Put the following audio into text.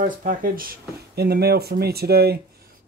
Package in the mail for me today.